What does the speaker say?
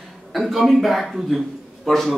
And coming back to the personal.